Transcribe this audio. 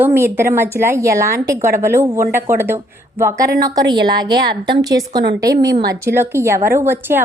మీ ఇద్దరి మధ్యలో ఎలాంటి గొడవలు ఉండకూడదు. ఒకరినొకరు ఇలాగే అర్థం చేసుకుని ఉంటే మీ మధ్యలోకి ఎవరు వచ్చే